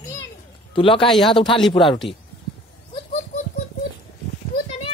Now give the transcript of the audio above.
तू लऽ कऽ आइहा तऽ उठा ली पूरा रोटी।